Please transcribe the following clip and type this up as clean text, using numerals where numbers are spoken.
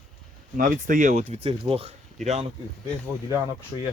Вона відстає от від цих двох ділянок і від тих двох ділянок, що є.